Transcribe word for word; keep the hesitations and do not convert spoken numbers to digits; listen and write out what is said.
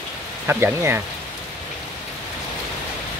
Hấp dẫn nha.